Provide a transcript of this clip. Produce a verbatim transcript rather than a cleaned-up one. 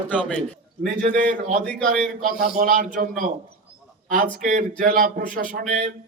হবে। নিজেদের অধিকারের কথা বলার জন্য আজকের জেলা প্রশাসনের।